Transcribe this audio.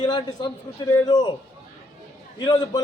ఇలాంటి సంస్కృతి లేదు. ఈరోజు.